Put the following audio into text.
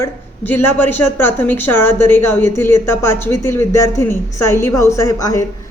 जिल्हा परिषद प्राथमिक शाळा दरेगाव येथील इयत्ता पाचवीतील विद्यार्थिनी सायली भाऊसाहेब आहेर.